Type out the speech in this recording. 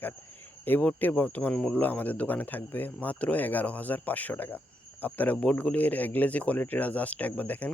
এই বোর্ডটির বর্তমান মূল্য আমাদের দোকানে থাকবে মাত্র 11,500 টাকা। আপনারা বোর্ডগুলির গ্লেজি কোয়ালিটিটা জাস্ট একবার দেখেন।